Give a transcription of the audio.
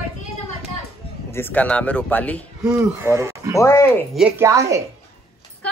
जिसका नाम है रूपाली। और ओए ये क्या है?